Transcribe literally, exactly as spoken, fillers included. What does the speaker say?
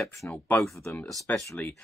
Exceptional, both of them, especially.